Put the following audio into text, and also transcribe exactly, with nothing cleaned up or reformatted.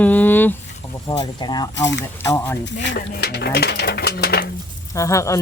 ม พอบ่พอเลยจะเอาเอาแบบเอาอ่อน แน่นะแน่ มัน หาหักเอา